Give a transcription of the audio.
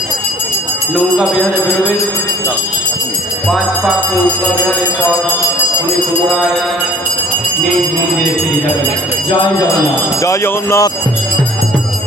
নৌকা বিহারে বেরোবেন। 5 পাক নৌকা বিহারের পর উনি পুনরায় নিজ মন্দিরে ফিরে যাবেন। জয় জগন্নাথ। জয় জগন্নাথ।